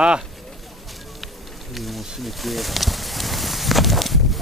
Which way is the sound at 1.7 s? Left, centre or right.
Centre.